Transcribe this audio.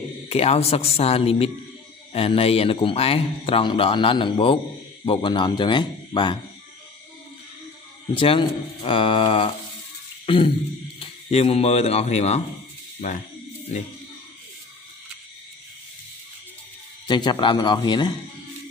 គេឲ្យសិក្សា limit នៃអនុគម s ត្រង់ដល់អនន្តនិងបូកអនន្តអញ្ចឹងណាបាទអញ្ចឹងអឺយើងមកមើលទាំងអស់គ្នាមកបាទនេះអញ្ចឹងចាប់ផ្ដើមទាំងអស់គ្នាណា។